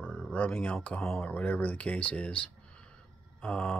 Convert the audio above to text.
Rubbing alcohol or whatever the case is.